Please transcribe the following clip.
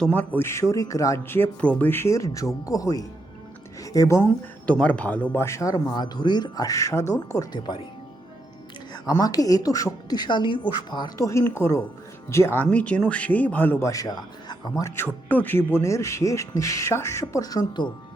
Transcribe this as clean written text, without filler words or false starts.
তোমার ঐশ্বরিক রাজ্যে প্রবেশের যোগ্য হই এবং তোমার ভালোবাসার মাধুরীর আস্বাদন করতে পারি। আমাকে এত শক্তিশালী ও স্বার্থহীন করো যে আমি যেন সেই ভালোবাসা আমার ছোট্ট জীবনের শেষ নিঃশ্বাস পর্যন্ত।